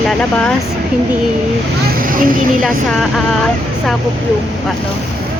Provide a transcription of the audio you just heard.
Lalabas, hindi nila sakop yung ano.